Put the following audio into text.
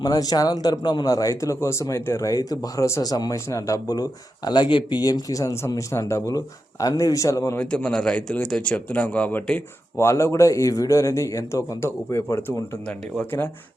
మన ఛానల్ తరపున మన రైతుల కోసం అయితే రైతు భరోసా సంబంధించిన డబ్బులు, అలాగే పిఎం కిసాన్ సంబంధించిన డబ్బులు, అన్ని విషయాలు మనమైతే మన రైతులకైతే చెప్తున్నాం కాబట్టి వాళ్ళకు కూడా ఈ వీడియో అనేది ఎంతో కొంత ఉపయోగపడుతూ ఉంటుందండి. ఓకేనా?